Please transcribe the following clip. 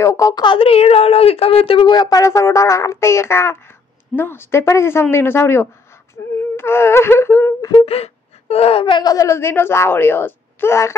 Un cocodrilo, lógicamente me voy a parecer una lagartija. No, te pareces a un dinosaurio. Vengo de los dinosaurios.